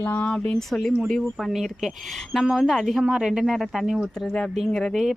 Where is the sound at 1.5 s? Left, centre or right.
Centre.